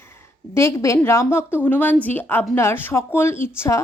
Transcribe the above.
দেখবেন রামভক্ত হনুমানজি আপনার সকল ইচ্ছা।